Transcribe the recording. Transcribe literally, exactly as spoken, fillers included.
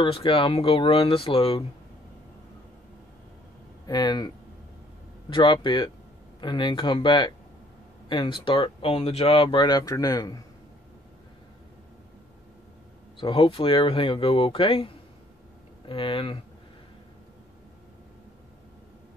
Service guy, I'm gonna go run this load and drop it and then come back and start on the job right after noon. So hopefully everything will go okay, and